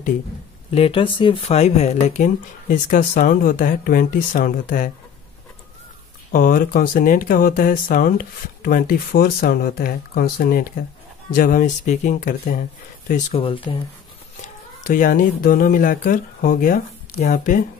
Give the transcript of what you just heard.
Letter सिर्फ 5 है लेकिन इसका साउंड होता है 20 साउंड होता है, और कॉन्सोनेंट का होता है साउंड 24 साउंड होता है कॉन्सोनेंट का, जब हम स्पीकिंग करते हैं तो इसको बोलते हैं। तो यानी दोनों मिलाकर हो गया यहाँ पे।